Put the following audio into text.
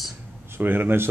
So we had a nice